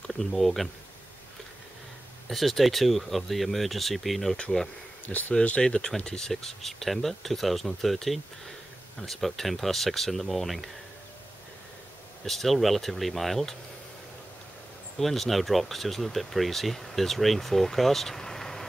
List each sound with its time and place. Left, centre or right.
0.0 s speech: centre
2.2 s speech: centre
6.2 s speech: centre
12.3 s speech: centre
15.0 s speech: centre